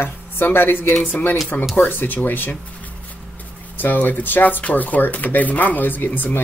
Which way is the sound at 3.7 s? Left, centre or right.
Left.